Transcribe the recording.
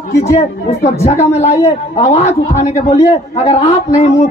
कीजिए, उसको जगह में लाइए, आवाज उठाने के बोलिए। अगर आप नहीं मुंह।